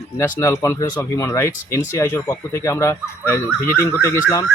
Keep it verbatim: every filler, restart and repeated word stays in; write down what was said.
National Conference of Human Rights এনসিআইএইচওর পক্ষ থেকে আমরা ভিজিটিং করতে গেছিলাম।